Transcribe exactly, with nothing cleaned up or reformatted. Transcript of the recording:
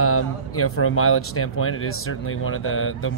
Um, you know, from a mileage standpoint, it is certainly one of the, the